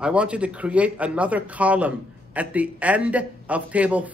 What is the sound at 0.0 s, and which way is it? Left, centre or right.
A man's voice, centre.